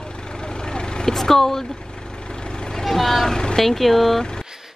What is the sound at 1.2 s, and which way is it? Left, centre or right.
Speech, centre.